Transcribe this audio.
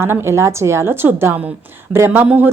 ఎలా చేయాలో చూద్దాము. బ్రహ్మముహూర్తం.